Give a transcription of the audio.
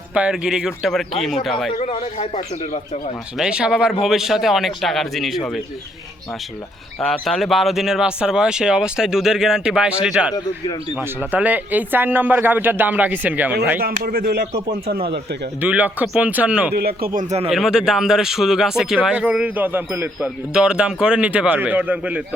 পায়ের গিরিগুটটা আবার কি মোটা ভাই। বাচ্চাগুলো অনেক হাই পার্সেন্টের বাচ্চা ভাই। মাশাআল্লাহ, এইসব আবার ভবিষ্যতে অনেক টাকার জিনিস হবে মাশাআল্লাহ। তাহলে 12 দিনের বাচ্চার বয়স, এই অবস্থায় দুধের গ্যারান্টি 22 লিটার। দুধ গ্যারান্টি। মাশাআল্লাহ। তাহলে এই 4 নম্বর গাভিটার দাম রাখিছেন কেমন ভাই? দাম পড়বে 2,55,000 টাকা। 2,55,000। 2,55,000। এর মধ্যে দাম দরের সুযোগ আছে কি ভাই? দরদাম করে নিতে পারবি। দরদাম করে নিতে পারবে। দরদাম করে নিতে।